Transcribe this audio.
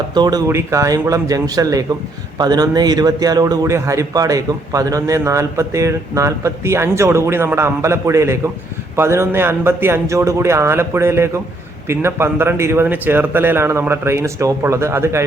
10ഓടുകൂടി കായംകുളം ജംഗ്ഷനിലേക്കും 11:24 ഹരിപ്പാടേക്കും 11:47 45 നമ്മുടെ അമ്പലപ്പുഴയിലേക്കും 11:55 ആലപ്പുഴയിലേക്കും പിന്നെ 12:20 ചേർത്തലയിലാണ് നമ്മുടെ ട്രെയിൻ സ്റ്റോപ്പുള്ളത്. അത്.